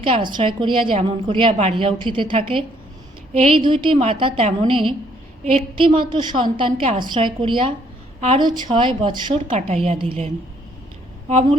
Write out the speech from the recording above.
আশ্রয় করিয়া যেমন করিয়া বাড়িয়া উঠিতে থাকে, এই দুইটি মাতা তেমনই একটি মাত্র সন্তানকে আশ্রয় করিয়া আরও 6 বৎসর কাটাইয়া দিলেন। অমূল্য।